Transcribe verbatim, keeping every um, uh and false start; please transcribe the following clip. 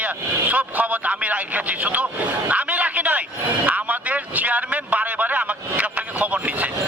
সব খবর আমি রেখেছি, শুধু আমি রাখি নাই, আমাদের চেয়ারম্যান বারে বারে আমার কাছ থেকে খবর নিচ্ছে।